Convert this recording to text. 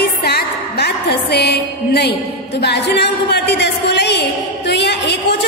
7 બાદ થશે નહીં. તો બાજુના અંક ઉપરથી દસકો લઈએ તો અહીંયા એક ઓછો.